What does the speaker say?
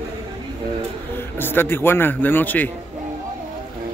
Así está Tijuana de noche.